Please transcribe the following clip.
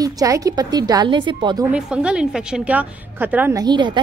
चाय की पत्ती डालने से पौधों में फंगल इन्फेक्शन का खतरा नहीं रहता।